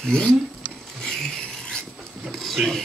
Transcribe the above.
Really?